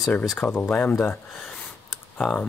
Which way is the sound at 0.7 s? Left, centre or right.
Left.